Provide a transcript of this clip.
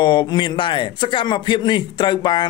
មានដែរ។ សកម្មភាពនេះត្រូវបាន